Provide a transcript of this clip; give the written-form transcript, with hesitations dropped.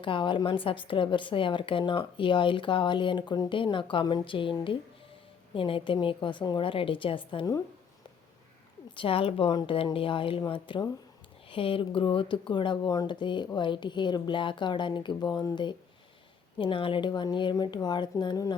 కావాలి మన సబ్స్క్రైబర్స్ ఎవరికైనా ఈ ఆయిల్ కావాలి అనుకుంటే నాకు కామెంట్ చేయండి, నేనైతే మీకోసం కూడా రెడీ చేస్తాను. చాలా బాగుంటుందండి ఆయిల్ మాత్రం. హెయిర్ గ్రోత్ కూడా బాగుంటుంది, white hair black అవడానికి బాగుంది. నేను ఆల్రెడీ 1 ఇయర్ మట్టి వాడుతున్నాను.